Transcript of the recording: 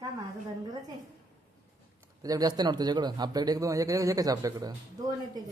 का माझं धनगरच आहे. त्याच्याकडे जास्त नाही वाटतं त्याच्याकडं. आपल्याकडे एक दोन, एक एकच आहे आपल्याकडं. दोन आहे त्याचे.